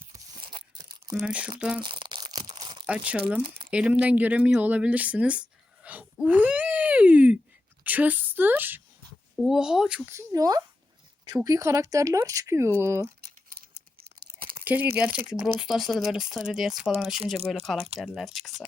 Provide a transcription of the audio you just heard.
Hemen şuradan açalım. Elimden göremiyor olabilirsiniz. Uy! Chester. Oha, çok iyi lan. Çok iyi karakterler çıkıyor. Keşke gerçek Brawl Stars'ta da böyle Star Hediye'si falan açınca böyle karakterler çıksa.